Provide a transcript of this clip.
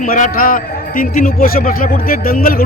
मराठा तीन तीन उपोषण बसला, कुठे दंगल.